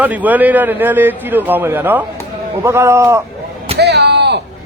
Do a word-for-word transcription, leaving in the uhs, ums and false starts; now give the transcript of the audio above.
ဒီပွဲလေးလည်းနည်းနည်းလေးကြည့်လို့ကောင်းမယ်ဗျာနော်ဟိုဘက်ကတော့ ဟေးအောင်။